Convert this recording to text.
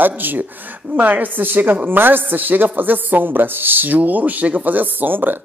Márcia chega a fazer sombra. Juro, chega a fazer sombra.